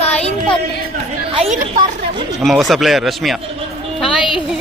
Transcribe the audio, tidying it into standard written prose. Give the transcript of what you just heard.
ನಮ್ಮ ಹೊಸ player ರಶ್ಮಿಯಾ. Hi.